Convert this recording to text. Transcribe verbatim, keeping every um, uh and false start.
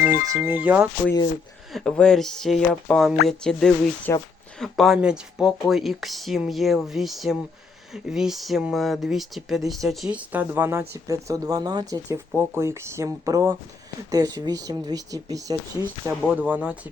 Різниці ніякої. Версія пам'яті. Дивіться, пам'ять в Poco X сім є вісім, вісім двісті п'ятдесят шість та дванадцять п'ятсот дванадцять, і в Poco X сім Pro теж вісім двісті п'ятдесят шість або дванадцять.